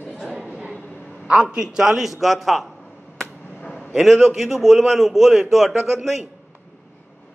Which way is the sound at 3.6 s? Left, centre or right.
Left.